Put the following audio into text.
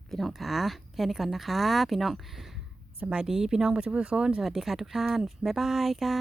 พี่น้องค่ะแค่นี้ก่อนนะคะ พี่น้อง สบายดีพี่น้องทุกคนสวัสดีค่ะทุกท่านบ๊ายบายค่ะ